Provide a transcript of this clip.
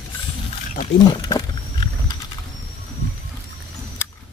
Mantap ini.